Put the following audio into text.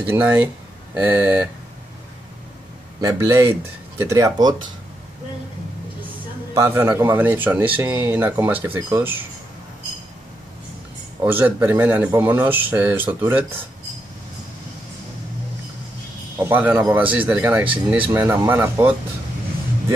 Ξεκινάει με Blade και 3 pot. Pantheon ακόμα δεν έχει ψωνίσει, είναι ακόμα σκεπτικός. Ο Zed περιμένει ανυπόμονος στο turret. Ο Pantheon αποφασίζει τελικά να ξεκινήσει με ένα mana pot.